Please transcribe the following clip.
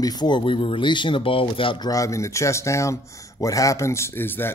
Before, we were releasing the ball without driving the chest down. What happens is that